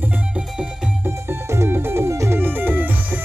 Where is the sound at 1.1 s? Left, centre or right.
Right.